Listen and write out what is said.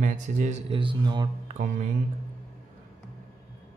Messages is not coming.